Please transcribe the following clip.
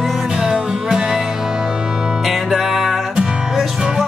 In the rain, and I wish for.